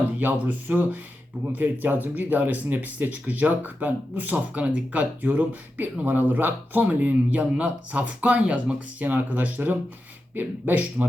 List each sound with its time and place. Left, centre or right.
0.2 s speech: right